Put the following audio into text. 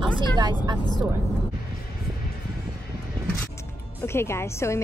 I'll see you guys at the store. Okay guys, so we